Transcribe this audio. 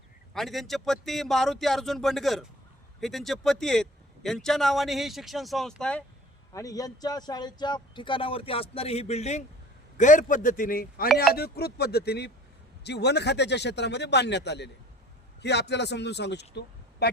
आणि त्यांचे पती मारुती अर्जुन बंडगर हे त्यांचे पती आहेत, यांच्या नावाने ही शिक्षण संस्था आहे आणि यांच्या शाळेच्या ठिकाणावरती असणारी ही बिल्डिंग गैरपद्धतीने आणि अधिकृत पद्धतीने जी वन खात्याच्या क्षेत्रामध्ये बांधण्यात आलेली आहे, ही आपल्याला समजून सांगू शकतो.